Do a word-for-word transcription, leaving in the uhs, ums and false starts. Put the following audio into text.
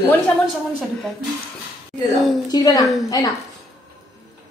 মনীষা মনীষা মনীষা ঢুকায়, ছিড়বে না, এই না।